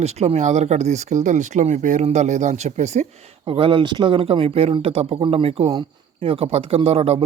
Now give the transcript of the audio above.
లిస్ట్లో మీ ఆధార్ కార్డు తీసుకెళ్తే లిస్ట్లో మీ పేరు ఉందా లేదా అని చెప్పేసి, ఒకవేళ లిస్ట్లో కనుక మీ పేరు ఉంటే తప్పకుండా మీకు ఈ యొక్క పథకం ద్వారా డబ్బులు.